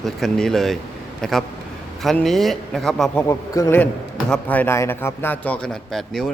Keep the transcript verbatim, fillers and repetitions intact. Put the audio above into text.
รถคันนี้เลยนะครับ คันนี้นะครับมาพร้อมกับเครื่องเล่นนะครับภายในนะครับ หน้าจอขนาด แปด นิ้ว